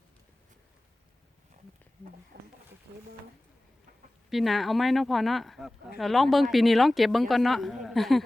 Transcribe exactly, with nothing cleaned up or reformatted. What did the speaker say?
โอเคบ่ ปีหน้าเอาไหมเนาะพ่อเนาะ ครับครับ เราลองเบิ่งปีนี้ลองเก็บเบิ่งก่อนเนาะ นั่นแหละ